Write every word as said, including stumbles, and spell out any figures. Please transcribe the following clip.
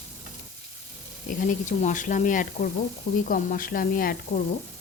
এখানে কিছু মশলা আমি অ্যাড করব, খুবই কম মশলা আমি অ্যাড করব।